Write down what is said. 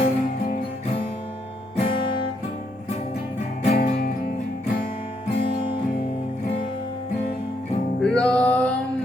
ลม